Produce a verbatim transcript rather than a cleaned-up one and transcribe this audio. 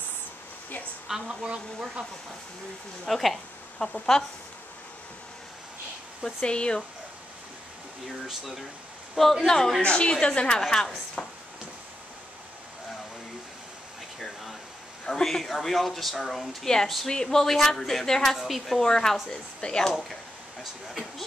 Yes. I'm hu- we're well, we're Hufflepuff. We already figured that Okay, Hufflepuff. What say you? You're Slytherin? It doesn't Well, no, matter. You're not playing. she doesn't have a That's right. house. Uh, what do you think? I care not. Are we are we all just our own teams? Yes, we, well, we have to, It's every man for himself there has to be four type thing? houses, but yeah. Oh, okay. I see how that works.